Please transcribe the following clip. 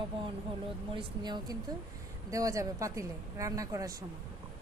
লবণ, হলুদ, মরিচ নিয়েও কিন্তু দেওয়া যাবে পাতিলে রান্না করার সময়।